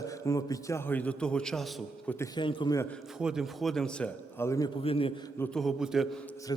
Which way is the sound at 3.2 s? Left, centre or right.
Centre.